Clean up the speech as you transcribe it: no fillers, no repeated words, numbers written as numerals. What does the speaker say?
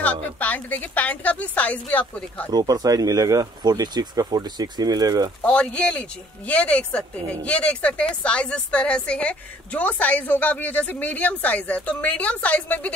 हाथ में पैंट देखिए, पैंट का भी साइज भी आपको दिखा, प्रॉपर साइज मिलेगा, 46 का 46 ही मिलेगा। और ये लीजिए, ये देख सकते हैं, ये देख सकते हैं साइज इस तरह से है। जो साइज होगा, अब ये जैसे मीडियम साइज है तो मीडियम साइज में भी।